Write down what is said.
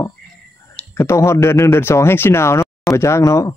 ກໍຕ້ອງຮອດເດືອນ 1 ເດືອນ 2 ແຮ່ງຊິໜາວເນາະ ບໍ່ຈັກເນາະ.